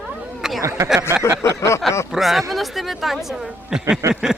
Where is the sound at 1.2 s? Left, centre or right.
Left.